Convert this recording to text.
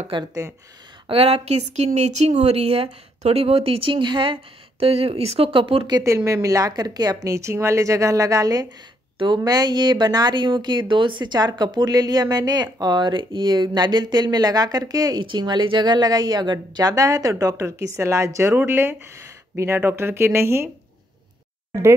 करते हैं। अगर आपकी स्किन में ईचिंग हो रही है, थोड़ी बहुत ईचिंग है, तो इसको कपूर के तेल में मिला करके अपनी ईचिंग वाले जगह लगा लें। तो मैं ये बना रही हूँ कि 2 से 4 कपूर ले लिया मैंने और ये नारियल तेल में लगा करके ईचिंग वाले जगह लगाइए। अगर ज़्यादा है तो डॉक्टर की सलाह ज़रूर लें, बिना डॉक्टर के नहीं।